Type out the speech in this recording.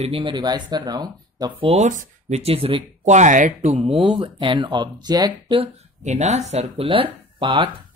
फिर भी मैं रिवाइज कर रहा हूं। The force which is required to move an object in a circular path।